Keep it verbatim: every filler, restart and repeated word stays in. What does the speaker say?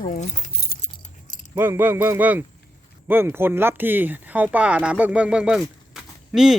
ถุง เบิ่งเบิ่งเบิ่งเบิ่ง เบิ่งผลลัพธ์ที่เฮาป้านะเบิ่งเบิ่งเบิ่งเบิ่ง นี่.